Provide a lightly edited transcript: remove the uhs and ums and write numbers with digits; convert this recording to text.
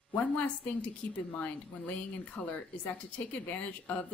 One last thing to keep in mind when laying in color is that to take advantage of the